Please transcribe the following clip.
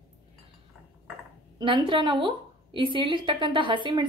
ನಂತರ ನಾವು ಈ ಸೀಳಿರ್ತಕ್ಕಂಥ ಹಸಿಮೆಣಸಿನ.